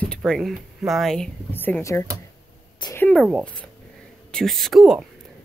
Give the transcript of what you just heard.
To bring my signature Timberwolf to school.